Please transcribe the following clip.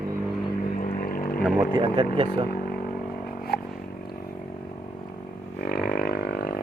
Namuti agad, guys, oh.